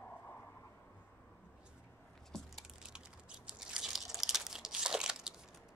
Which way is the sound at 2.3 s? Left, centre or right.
Centre.